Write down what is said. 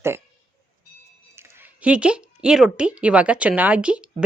ಹೀಗೆ ಈ ರೊಟ್ಟಿ ಇವಾಗ ಚೆನ್ನಾಗಿ.